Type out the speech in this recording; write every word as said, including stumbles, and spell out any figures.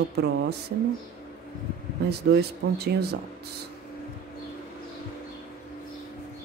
No próximo, mais dois pontinhos altos.